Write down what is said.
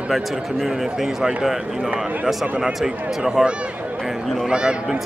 Back to the community and things like that. You know, that's something I take to the heart. And, you know, like I've been